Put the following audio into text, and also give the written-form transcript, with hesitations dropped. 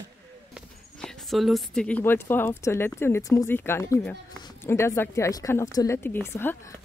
So lustig, ich wollte vorher auf Toilette und jetzt muss ich gar nicht mehr. Und er sagt, ja, ich kann auf Toilette gehen. Ich so, hä?